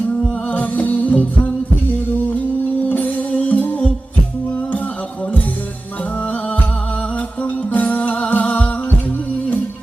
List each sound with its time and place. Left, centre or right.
0.2 s music: left
2.9 s music: left